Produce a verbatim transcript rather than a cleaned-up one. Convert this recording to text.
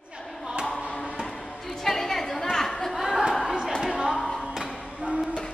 就前两天整的。一切很好。